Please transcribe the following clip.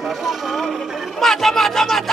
Mata, mata, mata.